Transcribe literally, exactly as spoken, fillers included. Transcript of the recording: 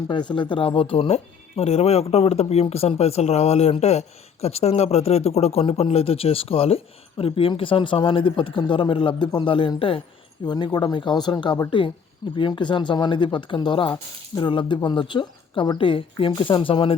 పైసలు అయితే రాబోతూ ఉన్నాయి. మరి ఇరవై ఒకటో విడత పిఎం కిసాన్ పైసలు రావాలి అంటే ఖచ్చితంగా ప్రతి రైతు కూడా కొన్ని పనులు అయితే చేసుకోవాలి. మరి పిఎం కిసాన్ సమ్మాన్ నిధి పథకం ద్వారా మీరు లబ్ధి పొందాలి అంటే ఇవన్నీ కూడా మీకు అవసరం. కాబట్టి ఈ పిఎం కిసాన్ సమ్మాన్ నిధి పథకం ద్వారా మీరు లబ్ధి పొందొచ్చు. కాబట్టి పిఎం కిసాన్ సమ్మాన్ నిధి.